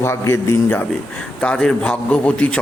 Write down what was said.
ভাগ্যের দিন যাবে। তাদের ভাগ্যপতি।